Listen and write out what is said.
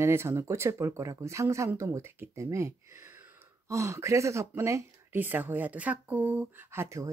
저는 꽃을 볼 거라고는 상상도 못했기 때문에 그래서 덕분에 리사 호야도 샀고 하트.